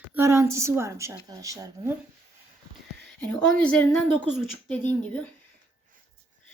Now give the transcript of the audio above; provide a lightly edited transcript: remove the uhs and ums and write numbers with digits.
Garantisi varmış arkadaşlar bunun. Yani 10 üzerinden 9,5 dediğim gibi.